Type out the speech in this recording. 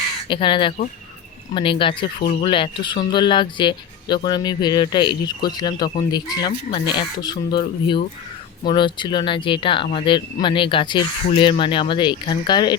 এখানে দেখো মানে গাছের ফুলগুলো এত সুন্দর লাগছে, যখন আমি ভিডিওটা এডিট করছিলাম তখন দেখছিলাম মানে এত সুন্দর ভিউ, মনে হচ্ছিল না যে এটা আমাদের মানে গাছের ফুলের, মানে আমাদের এখানকার।